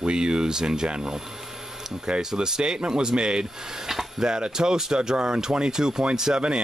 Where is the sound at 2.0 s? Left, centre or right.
Right.